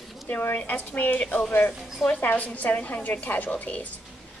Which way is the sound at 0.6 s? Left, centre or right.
Left.